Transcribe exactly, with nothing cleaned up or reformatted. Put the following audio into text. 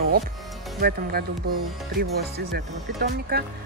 В этом году был привоз из этого питомника.